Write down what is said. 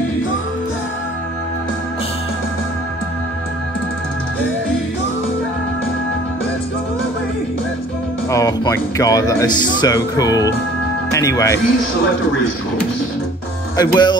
Oh my god, that is so cool. Anyway, Please select a race course. I will.